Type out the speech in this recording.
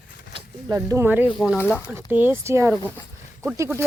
லட்டு மாதிரி இருக்கும், நல்லா டேஸ்டியாக இருக்கும். குட்டி குட்டி.